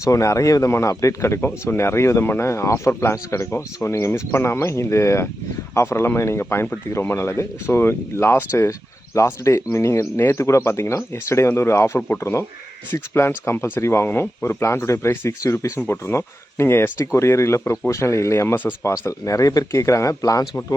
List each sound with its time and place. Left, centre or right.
0.0 s speech: left
19.2 s speech: left